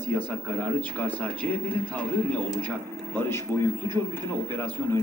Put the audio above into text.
Yasak kararı çıkarsa CHP'nin tavrı ne olacak? Barış Boyun suç örgütüne operasyon.